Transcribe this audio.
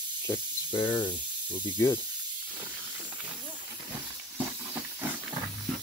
Check the spare and we'll be good.